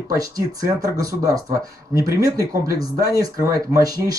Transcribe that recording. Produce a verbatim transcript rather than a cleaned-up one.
Почти центр государства. Неприметный комплекс зданий скрывает мощнейший.